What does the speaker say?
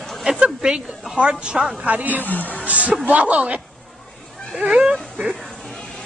It's a big, hard chunk. How do you swallow it?